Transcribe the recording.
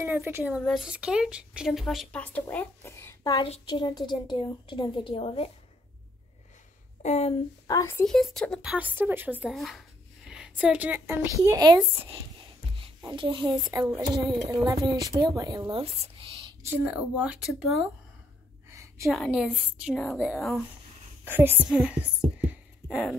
Original Rose's cage, before she passed away, but I just didn't do a video of it. I see he's took the pasta which was there. So here is and his 11-inch wheel, what he loves. His little water bowl, and his little Christmas.